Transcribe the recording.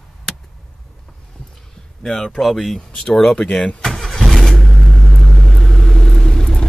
Now it'll probably start up again.